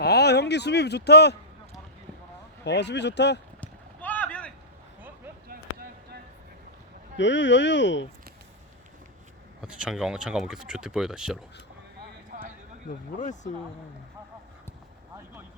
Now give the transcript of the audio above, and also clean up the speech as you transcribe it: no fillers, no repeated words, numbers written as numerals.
아, 형기 수비 좋다. 아, 수비 좋다. 여유 여유. 아, 잠깐만 계속 좋대 보여다 진짜로. 나 뭐라 했어.